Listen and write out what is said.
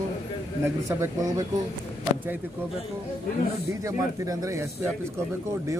ನಗರಸಭೆಗೆ ಹೋಗಬೇಕು, ಪಂಚಾಯತಿಗೆ ಹೋಗಬೇಕು. ಇನ್ನು DJ ಮಾಡ್ತೀರಿ ಅಂದರೆ SP ಆಫೀಸ್ಗೆ ಹೋಗಬೇಕು, ಡಿ.